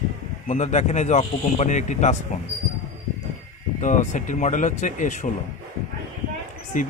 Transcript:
বন্ধুরা দেখেন, এই যে অপ্পো কোম্পানির একটি টাচ ফোন। তো সেটটির মডেল হচ্ছে A16।